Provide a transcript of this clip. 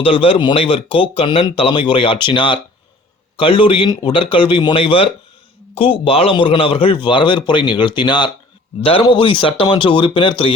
முதல்வர் முனைவர் கோ கண்ணன் தலைமை உரையாற்றினார். கல்லூரியின் உடற்கல்வி முனைவர் கு பாலமுருகன் அவர்கள் வரவேற்புரை நிகழ்த்தினார். தருமபுரி சட்டமன்ற உறுப்பினர் திரு.